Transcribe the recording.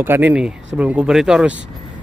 Ini sebelum Kuber itu harus.